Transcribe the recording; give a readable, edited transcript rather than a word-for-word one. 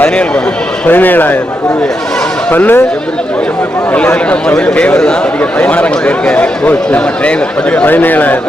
17 ரூபா. 17,000. பல்லு? நம்ம டிரைவர் தான், ஓனர் அங்கே போயிருக்காரு. நம்ம டிரைவர். 17,000.